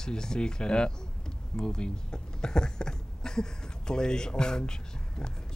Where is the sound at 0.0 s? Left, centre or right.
Centre.